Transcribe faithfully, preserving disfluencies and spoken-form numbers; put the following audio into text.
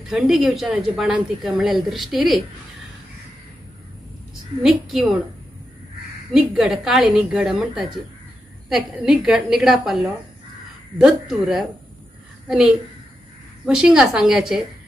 थंडी घेवच्या बाणांतिका म्हळ्यार दृश्टीरी निक्की म्हूण निग्गड काळी निग्गड म्हणटाची ते निग्गड निगडा पाल्लो दत्तूर आनी मशिंगा सांग्याचे.